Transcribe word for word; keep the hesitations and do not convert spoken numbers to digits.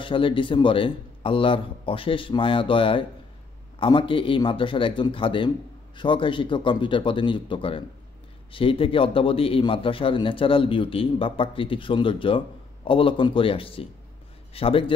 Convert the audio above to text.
সালের ডিসেম্বরে আল্লাহর অশেষ মায়া দয়ায় আমাকে এই মাদ্রাসার একজন খাদেম সহকারী শিক্ষক কম্পিউটার পদে নিযুক্ত করেন। সেই থেকে অদ্যাবধি এই মাদ্রাসার ন্যাচারাল বিউটি বা প্রাকৃতিক সৌন্দর্য অবলোকন করে আসছি। সাবেক।